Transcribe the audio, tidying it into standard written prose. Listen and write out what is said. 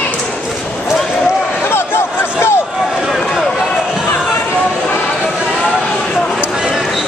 Come on, go, Chris, go!